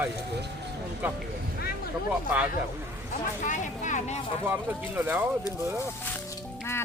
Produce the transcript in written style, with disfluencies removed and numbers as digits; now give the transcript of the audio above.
เลย กลับเลย กระเพาะปลาแบบ เอามาขายให้ป้าแม่ กระเพาะมันก็กินแล้วเป็นเบอร์ มา